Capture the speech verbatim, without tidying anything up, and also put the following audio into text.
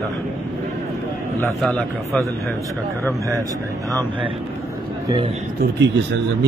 अल्लाह ताला का फजल है, उसका करम है, उसका इनाम है कि तुर्की की सरज़मीन।